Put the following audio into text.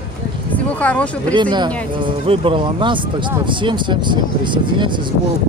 Всего хорошего, Время выбрало нас, так что всем-всем-всем присоединяйтесь к сбору.